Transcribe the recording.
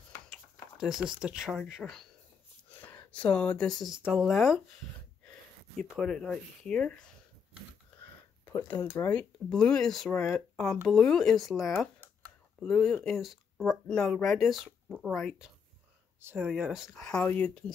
This is the charger. So this is the left. You put it right here. Put the right. Blue is red. Blue is left. Blue is no, red is right. So yeah, that's how you.